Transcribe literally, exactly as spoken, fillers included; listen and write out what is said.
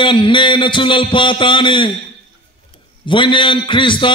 Ne na chu Lalpa ta ni. Voinian Krista.